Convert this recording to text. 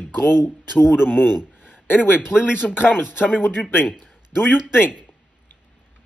Go to the moon. Anyway, please leave some comments. Tell me what you think. Do you think